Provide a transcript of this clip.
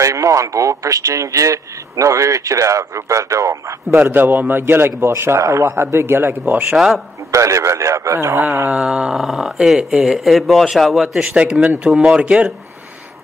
Peyman bû piştîngê navê wê kire Evro berdewam e. Berdewam e gelek baş e ewa hebe gelek baş e. Belê belê berdewam e. Ê ê ê baş e we tiştek min tomar kir.